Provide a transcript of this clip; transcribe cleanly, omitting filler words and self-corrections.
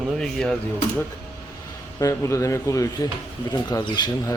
Ve Giardia olacak. Ve bu da demek oluyor ki bütün kardeşlerin